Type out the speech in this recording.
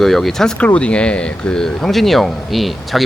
여기 찬스클로딩에 그 형진이 형이 자기